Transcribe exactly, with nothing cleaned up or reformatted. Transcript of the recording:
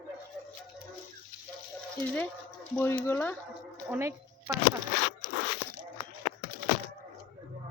এই যে বড়িগুলো অনেক পাকা।